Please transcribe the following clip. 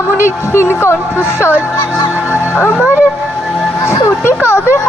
এমনই ক্ষীণ কণ্ঠস্বর, আমার ছুটি কবে?